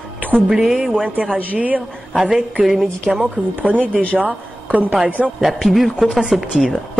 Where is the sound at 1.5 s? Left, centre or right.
Right.